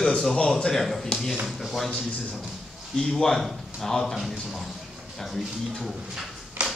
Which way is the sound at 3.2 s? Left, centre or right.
Centre.